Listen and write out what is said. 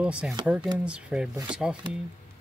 Sam Perkins, Fred Burkowski.